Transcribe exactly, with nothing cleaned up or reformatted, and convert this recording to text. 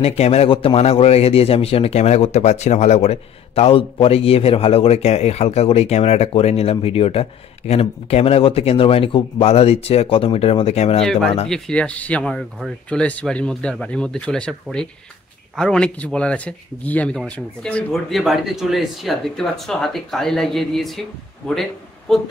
Camera করতে মানা করে রেখে দিয়েছে, আমি সেজন্য ক্যামেরা করতে পারছি না ভালো করে। তাও পরে গিয়ে ফের ভালো করে হালকা করে এই ক্যামেরাটা করে নিলাম ভিডিওটা। এখানে ক্যামেরা করতে কেন্দ্র বাহিনী খুব বাধা দিচ্ছে, কত মিটারের মধ্যে ক্যামেরা আনতে মানা। দিকে ফিরে আসছি, আমার ঘরে চলে এসেছি বাড়ির মধ্যে। আর বাড়ির মধ্যে চলে আসার পরে আরও অনেক কিছু বলার আছে, গিয়ে আমি তোমাদের সঙ্গে বলছি। আমি ভোট দিয়ে বাড়িতে চলে এসেছি, আর দেখতে পাচ্ছ হাতে কালি লাগিয়ে দিয়েছি ভোটে।